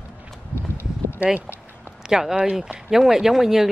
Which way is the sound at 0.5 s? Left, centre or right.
Left.